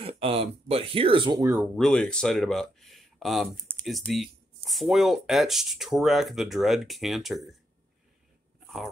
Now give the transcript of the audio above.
But here's what we were really excited about, is the foil etched Tourach the Dread Cantor. All